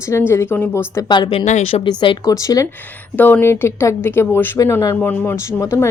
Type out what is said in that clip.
যেদিকে উনি বসতে পারবেন না, এসব ডিসাইড করছিলেন। তো উনি ঠিকঠাক দিকে বসবেন ওনার মন মর্জির মতন। মানে।